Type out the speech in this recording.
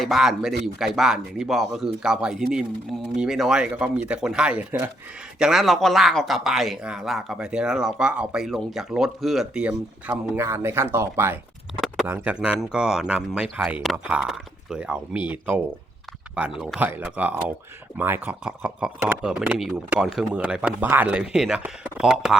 บ้านไม่ได้อยู่ไกลบ้านอย่างที่บอกก็คือกาวไผ่ที่นี่มีไม่น้อยก็มีแต่คนให้นะจากนั้นเราก็ลากเอากลับไปลากกลับไปทีนั้นเราก็เอาไปลงจากรถเพื่อเตรียมทำงานในขั้นต่อไป หลังจากนั้นก็นำไม้ไผ่มาผ่าโดยเอามีดโต้ ฟันลงไปแล้วก็เอาไม้เคาะเคาะเคาะเคาะเคาะไม่ได้มีอุปกรณ์เครื่องมืออะไรบ้านๆเลยพี่นะเคาะผ่า